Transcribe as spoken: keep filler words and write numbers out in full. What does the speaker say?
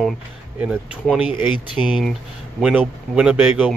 In a twenty eighteen Winnebago.